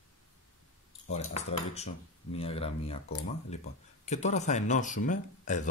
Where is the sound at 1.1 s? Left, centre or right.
Centre.